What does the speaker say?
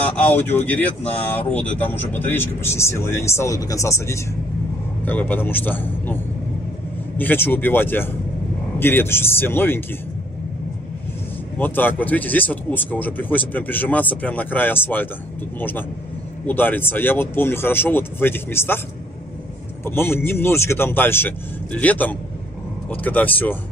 Аудио Герет, на Роды, там уже батареечка почти села. Я не стал ее до конца садить, как бы, потому что, ну, не хочу убивать я. Герет еще совсем новенький. Вот так вот, видите, здесь вот узко уже, приходится прям прижиматься прям на край асфальта. Тут можно удариться. Я вот помню хорошо, вот в этих местах, по-моему, немножечко там дальше, летом, вот когда все.